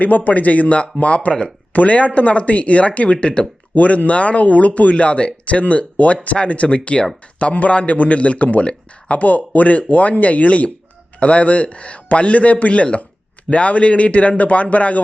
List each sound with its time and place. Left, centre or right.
0.3 s a man's voice: left